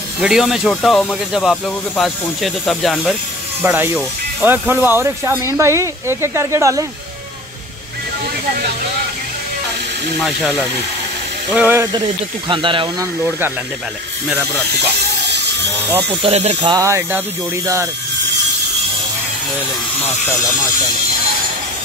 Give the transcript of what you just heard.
Video में छोटा हो, मगर जब आप लोगों के पास पहुंचे तो तब जानवर बड़ा ही हो। और खुलवाओ रिक्शा अमीन भाई, एक एक करके डालें। माशाल्लाह जी। ओए ओए, इधर इधर तू खांदा रहा, उन्होंने लोड कर लेंदे पहले। मेरा भरा तू खा, और पुत्तर इधर खा, एडा तू जोड़ीदार ले ले। माशाल्लाह माशाल्लाह।